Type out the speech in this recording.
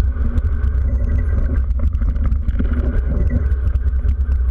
(no speech)